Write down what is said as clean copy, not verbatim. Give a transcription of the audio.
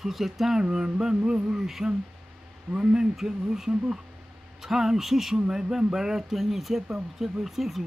Taan wan ban ruhu sham, wamen ke husham bu, taan sishu mai ban bara teni tepa tepa tepa.